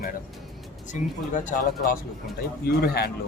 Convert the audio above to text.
Madam. సింపుల్గా చాలా class look ఉంటాయి, ప్యూర్ హ్యాండ్లూమ్.